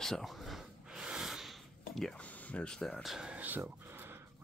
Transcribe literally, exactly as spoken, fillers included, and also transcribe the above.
So, yeah, there's that. So.